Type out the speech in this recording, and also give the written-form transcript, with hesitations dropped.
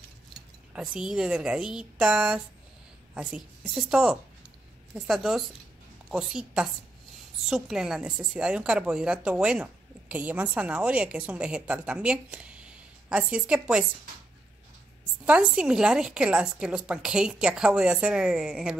Así de delgaditas, así. Eso es todo. Estas dos cositas suplen la necesidad de un carbohidrato bueno, que llevan zanahoria, que es un vegetal también. Así es que pues, tan similares que los pancakes que acabo de hacer en el